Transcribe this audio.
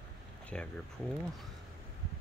You have your pool.